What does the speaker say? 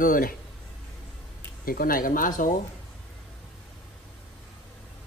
Này. Thì con này con mã số.